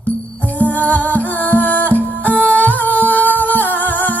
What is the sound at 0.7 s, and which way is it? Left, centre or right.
Music, left.